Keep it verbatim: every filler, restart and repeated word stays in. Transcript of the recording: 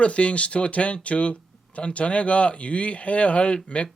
Things to attend to. 자네가 유의해야 할 몇.